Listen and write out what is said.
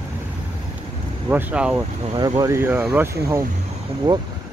Rush hour, so everybody rushing home from work.